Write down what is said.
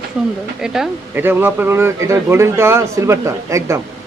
সুন্দর। এটা? এটা হলো আপনার হলো, এটা গোল্ডেনটা সিলভারটা একদম।